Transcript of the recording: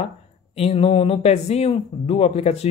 No pezinho do aplicativo.